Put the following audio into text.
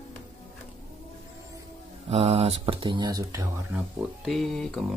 Sepertinya sudah warna putih.